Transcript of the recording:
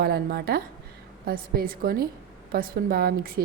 పసుపు వేసుకొని పసుపుని బాగా మిక్స్.